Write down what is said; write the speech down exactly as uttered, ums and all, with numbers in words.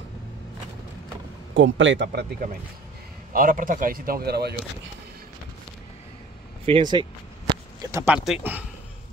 Completa prácticamente. Ahora presta acá, ahí sí tengo que grabar yo aquí. Fíjense que esta parte.